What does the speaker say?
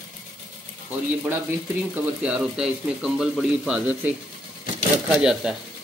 और ये बड़ा बेहतरीन कवर तैयार होता है। इसमें कंबल बड़ी हिफाजत से रखा जाता है।